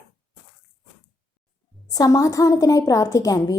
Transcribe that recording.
സമാധാനത്തിനായി പ്രാർത്ഥിക്കാൻ.